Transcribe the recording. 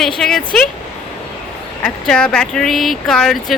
এসে গেছি একটা ব্যাটারি কার যে।